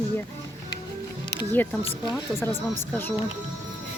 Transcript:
Є там склад, зараз вам скажу.